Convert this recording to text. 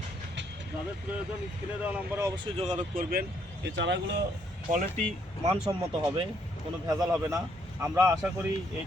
যাদের প্রয়োজন স্ক্রিনে দেওয়া নাম্বারে অবশ্যই যোগাযোগ করবেন। এই চারাগুলো কোয়ালিটি মানসম্মত হবে, কোনো ভেজাল হবে না। আমরা আশা করি এই।